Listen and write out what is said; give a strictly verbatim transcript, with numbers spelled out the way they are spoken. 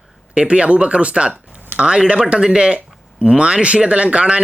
A P Abubakar ഉസ്താദ് ആ ഇടപെട്ടതിന്റെ മാനുഷിക തലം കാണാൻ.